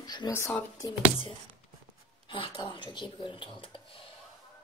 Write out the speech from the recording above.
Şuraya sabitleyeyim iyisi. Heh, tamam, çok iyi bir görüntü aldık.